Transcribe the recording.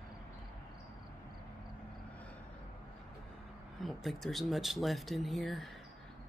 I don't think there's much left in here.